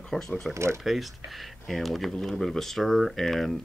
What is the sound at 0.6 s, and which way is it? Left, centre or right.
Speech, right.